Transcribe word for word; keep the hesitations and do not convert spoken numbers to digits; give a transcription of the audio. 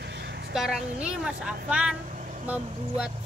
Sekarang ini Mas Afan membuat.